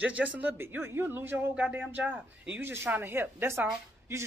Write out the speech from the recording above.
Just a little bit. You lose your whole goddamn job. And you just trying to help. That's all. You just